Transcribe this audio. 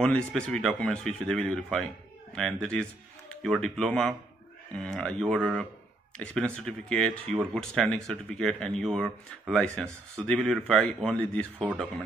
Only specific documents which they will verify, and that is your diploma, your experience certificate, your good standing certificate, and your license. So they will verify only these four documents.